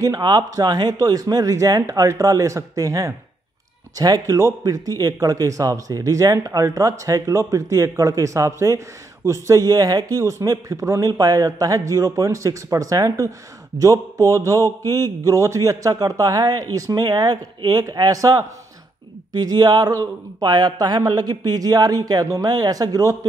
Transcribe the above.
लेकिन आप चाहें तो इसमें रिजेंट अल्ट्रा ले सकते हैं 6 किलो प्रति एकड़ के हिसाब से। Regent ultra 6 kilo प्रति एकड़ के हिसाब से। उससे यह है कि उसमें फिप्रोनिल पाया जाता है 0.6%, जो पौधों की ग्रोथ भी अच्छा करता है। इसमें एक ऐसा पीजीआर पाया जाता है, मतलब कि पीजीआर ही कह दूं मैं, ऐसा ग्रोथ।